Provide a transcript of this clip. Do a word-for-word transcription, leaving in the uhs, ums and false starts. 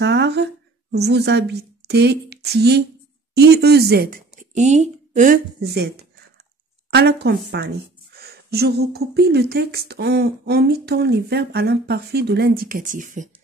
Car vous habitiez I E Z, I E Z, à la campagne. Je recopie le texte en, en mettant les verbes à l'imparfait de l'indicatif.